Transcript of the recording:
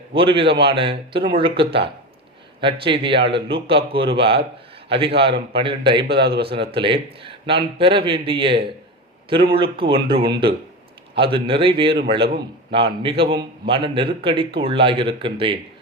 ஒரு விதமான திருமுழுக்குத்தான். நற்செய்தியாளர் லூக்கா கூறுவார், அதிகாரம் 12 50வது வசனத்திலே, நான் பெற வேண்டிய திருமுழுக்கு ஒன்று உண்டு, அது நிறைவேறும் அளவும் நான் மிகவும் மன நெருக்கடிக்கு உள்ளாகியிருக்கின்றேன்.